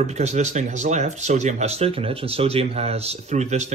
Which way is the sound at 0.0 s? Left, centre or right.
Right.